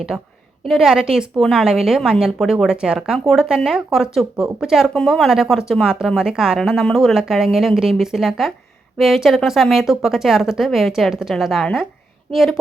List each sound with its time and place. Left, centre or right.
0.1 s a woman's voice: centre
1.4 s speech: centre
1.6 s a woman's voice: centre
5.0 s speech: centre
5.3 s a woman's voice: centre
6.6 s speech: centre